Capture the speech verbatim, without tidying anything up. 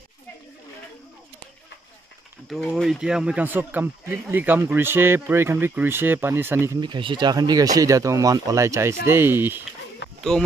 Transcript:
তো এতিয়া মই খান চব কমপ্লিটলি কাম কৰিছে, প্ৰে খান বি কৰিছে, পানী চানী খান বি খাইছে, চাহ খান বি খাইছে। এতিয়া তো মান ওলাই যাইছে দেই। তো।